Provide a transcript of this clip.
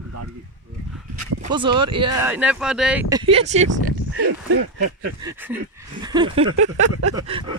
Pozor, jaj, nepadej. Ježiš.